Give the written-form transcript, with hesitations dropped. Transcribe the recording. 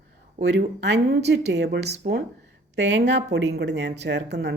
ഒരു 5 table spoon തേങ്ങാപ്പൊടിയും കൂടെ ഞാൻ ചേർക്കുന്നുണ്ട്.